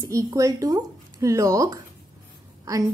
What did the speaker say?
Equal to log under